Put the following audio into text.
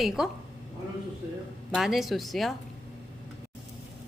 이거? 마늘 소스예요? 마늘 소스요?